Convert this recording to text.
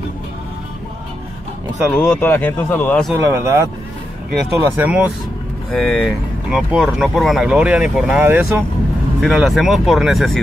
Un saludo a toda la gente, un saludazo, la verdad que esto lo hacemos no por vanagloria ni por nada de eso, sino lo hacemos por necesidad.